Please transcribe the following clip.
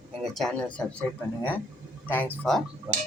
எங்கள் channel subscribe பண்ணுங்கள். Thanks for.